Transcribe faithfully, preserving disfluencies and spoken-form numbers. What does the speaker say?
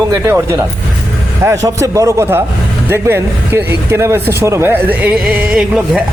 এবং এটা অরিজিনাল। হ্যাঁ, সবচেয়ে বড় কথা দেখবেন কেনা বেচের শোরুমে এই এইগুলো।